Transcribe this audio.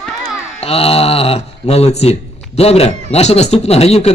А, молодці. Добре, наша наступна гаївка.